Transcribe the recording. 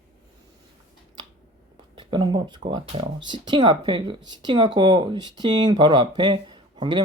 특별한 건 없을 것 같아요. Sitting 앞에, sitting하고 sitting 바로 앞에 관계대.